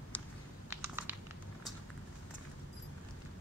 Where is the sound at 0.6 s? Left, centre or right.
Centre.